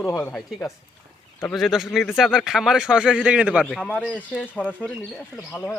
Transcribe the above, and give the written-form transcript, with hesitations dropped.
হয় ভাই, ঠিক আছে। তারপর যে দর্শক নিতে চায় আপনার খামারে সরাসরি এসে দেখে নিতে পারবে। খামারে এসে সরাসরি নিলে আসলে ভালো হয়।